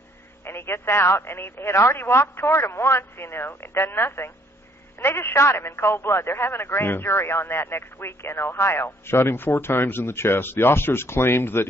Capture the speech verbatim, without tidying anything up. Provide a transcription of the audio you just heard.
And he gets out, and he had already walked toward him once, you know, and done nothing. And they just shot him in cold blood. They're having a grand Yeah. jury on that next week in Ohio. Shot him four times in the chest. The officers claimed that